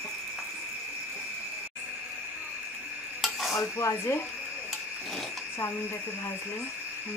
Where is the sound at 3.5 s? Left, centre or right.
Left.